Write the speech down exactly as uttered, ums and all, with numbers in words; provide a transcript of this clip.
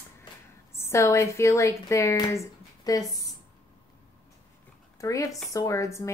So I feel like there's this Three of Swords may